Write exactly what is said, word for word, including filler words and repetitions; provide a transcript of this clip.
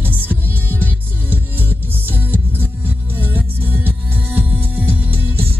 A square into a circle was no lie.